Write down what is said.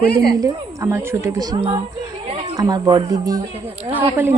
সকলে মিলে, আমার ছোটো পিসিমা, আমার বড়দিদি, সকলে।